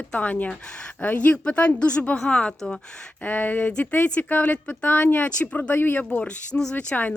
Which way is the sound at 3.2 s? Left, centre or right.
Left.